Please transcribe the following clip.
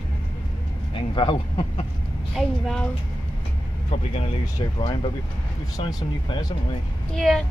Engvall. Engvall. Probably going to lose Joe Bryan, but we've signed some new players, haven't we? Yeah.